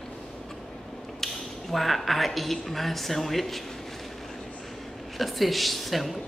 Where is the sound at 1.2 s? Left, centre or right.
Centre.